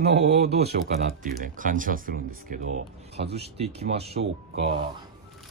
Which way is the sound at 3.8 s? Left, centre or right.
Right.